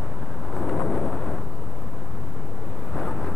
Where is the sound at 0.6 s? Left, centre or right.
Centre.